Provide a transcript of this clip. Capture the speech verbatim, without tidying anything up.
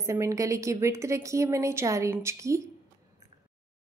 Measurement गले की width रखी है मैंने चार इंच की।